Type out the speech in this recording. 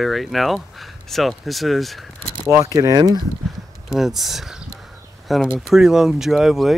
Right now. So this is walking in. It's kind of a pretty long driveway.